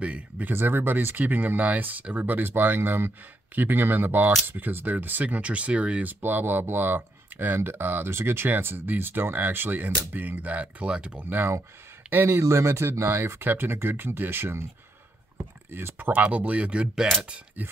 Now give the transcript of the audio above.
Because everybody's keeping them nice, everybody's buying them, keeping them in the box because they're the signature series, blah, blah, blah. And there's a good chance that these don't actually end up being that collectible. Now, any limited knife kept in a good condition is probably a good bet.